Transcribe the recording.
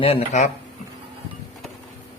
แน่นนะครับ